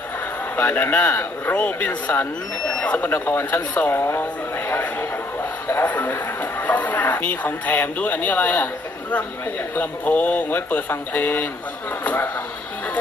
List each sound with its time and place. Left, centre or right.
0.5 s speech: left
3.1 s speech: left
4.7 s a sound: left
5.8 s speech: left